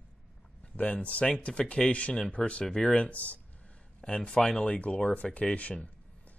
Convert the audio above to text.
then sanctification and perseverance, and finally glorification.